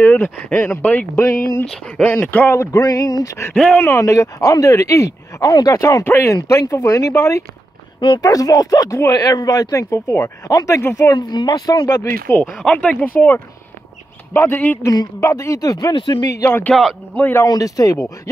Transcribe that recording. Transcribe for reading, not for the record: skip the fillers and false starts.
And the baked beans and the collard greens. Hell no, nigga. I'm there to eat. I don't got time to pray and thankful for anybody. Well, first of all, fuck what everybody's thankful for. I'm thankful for my stomach about to be full. I'm thankful for about to eat this venison meat y'all got laid out on this table.